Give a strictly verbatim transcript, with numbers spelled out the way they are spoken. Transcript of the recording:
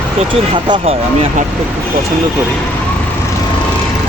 প্রচুর হাঁটা হয়, আমি হাঁটতে খুব পছন্দ করি।